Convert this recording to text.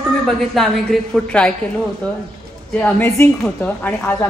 तुम्ही बघितलं, आम्ही Greek food try केलं होतं, जे अमेझिंग होतं आणि आज.